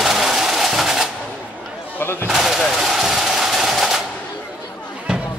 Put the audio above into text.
خلاص مش حاجة.